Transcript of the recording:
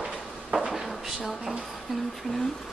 Have shelving in them for now.